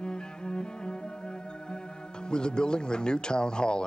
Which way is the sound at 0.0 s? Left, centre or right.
Left.